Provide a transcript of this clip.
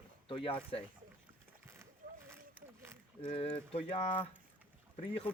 То я цей. То я приїхав.